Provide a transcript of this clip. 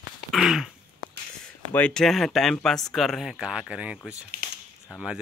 बैठे हैं, time pass कर रहे हैं, क्या करें कुछ समझ।